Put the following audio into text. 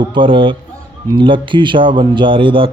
اپر لکھی شاہ ونجارے دا۔